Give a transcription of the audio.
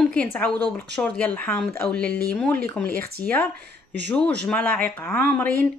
ممكن تعوضوا بالقشور ديال الحامض أو الليمون، لكم الاختيار. جوج ملاعق عامرين.